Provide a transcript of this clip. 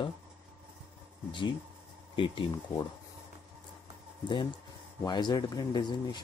G18 code. Then YZ blend designation.